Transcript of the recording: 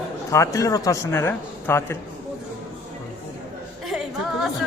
Tatil rotası nere? Tatil. Eyvah.